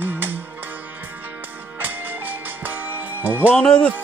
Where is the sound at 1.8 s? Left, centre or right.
Right.